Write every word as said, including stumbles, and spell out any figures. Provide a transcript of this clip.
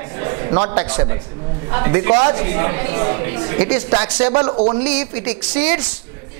Not taxable, because it is taxable only if it exceeds.